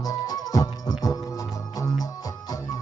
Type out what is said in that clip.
(no speech)